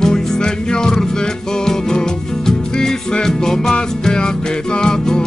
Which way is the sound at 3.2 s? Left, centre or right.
Centre.